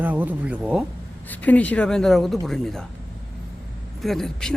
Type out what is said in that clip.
라고도 부르고 Spanish 라벤더라고도 부릅니다. 우리가.